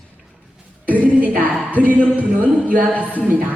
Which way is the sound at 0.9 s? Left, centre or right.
Right.